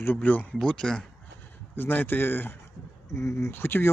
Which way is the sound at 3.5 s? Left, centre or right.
Left.